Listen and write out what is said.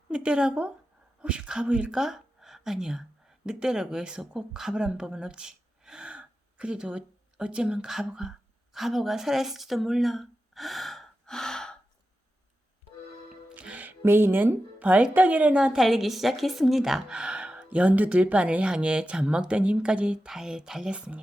늑대라고? 혹시 가부일까? 아니야. 늑대라고 해서 꼭 가부란 법은 없지. 그래도 어쩌면 가부가 살아있을지도 몰라. 메이는 벌떡 일어나 달리기 시작했습니다. 연두 들판을 향해 젖먹던 힘까지 다해 달렸습니다.